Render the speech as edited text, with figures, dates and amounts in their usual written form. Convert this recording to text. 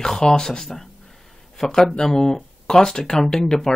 خاص است. فقط امو cost accounting.